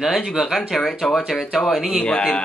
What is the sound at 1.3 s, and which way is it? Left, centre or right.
Speech, centre.